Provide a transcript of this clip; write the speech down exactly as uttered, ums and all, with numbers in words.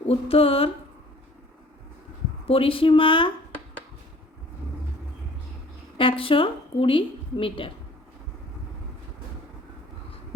উত্তর, পরিসীমা একশো কুড়ি মিটার।